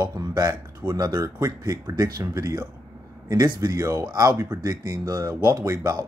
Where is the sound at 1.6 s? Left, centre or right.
Right.